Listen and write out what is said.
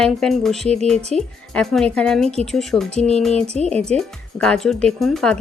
Frying pan বসিয়ে দিয়েছি। এখন এখানে আমি কিছু সবজি নিয়ে নিয়েছি। এই যে গাজর দেখুন পাতলা।